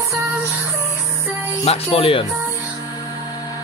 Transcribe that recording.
Max volume.